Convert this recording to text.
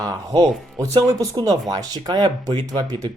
Агов! У цьому випуску на вас чекає битва.